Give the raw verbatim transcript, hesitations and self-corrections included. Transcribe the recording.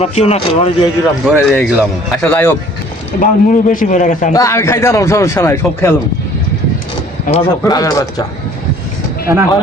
কেউ না খায়, ঘরে দিয়ে দিলাম। ঘরে দিয়ে গেলাম। আচ্ছা যাই হোক, বাল মুড়ি বেশি বেড়ে গেছে। আমি খাইতে পারলাম, সমস্যা নাই, সব খেলাম। বাঘের বাচ্চা। না।